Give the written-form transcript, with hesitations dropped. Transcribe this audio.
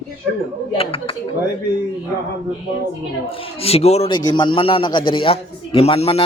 Sure. Maybe 100 miles away. Siguro di gimanmana na ka diri ah. Gimanmana.